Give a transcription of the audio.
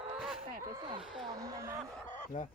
แตกไปสองฟองเลยนะ เหรอ